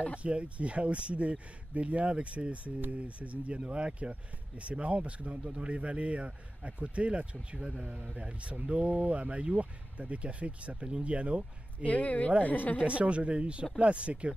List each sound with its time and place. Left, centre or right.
0.2 s speech: right
11.8 s speech: left
12.8 s speech: right